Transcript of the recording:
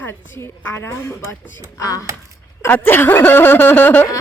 খাচ্ছি, আরাম পাচ্ছি। আহ। আচ্ছা।